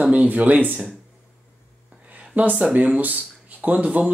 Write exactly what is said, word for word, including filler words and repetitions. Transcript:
Também violência? Nós sabemos que quando vamos